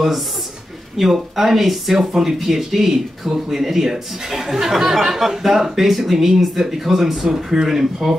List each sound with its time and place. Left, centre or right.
0.9 s speech: centre
2.0 s speech: centre